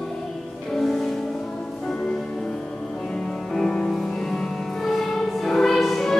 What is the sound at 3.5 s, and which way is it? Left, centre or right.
Music, centre.